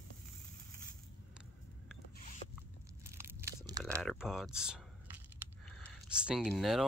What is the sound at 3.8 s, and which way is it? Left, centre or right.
Speech, centre.